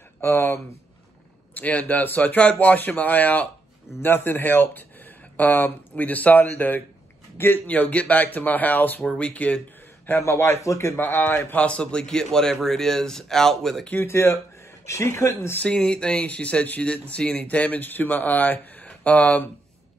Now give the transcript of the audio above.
So I tried washing my eye out. Nothing helped. We decided to get back to my house where we could have my wife look in my eye and possibly get whatever it is out with a Q-tip. She couldn't see anything. She said she didn't see any damage to my eye.